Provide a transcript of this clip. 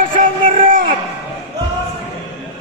Пошел народ!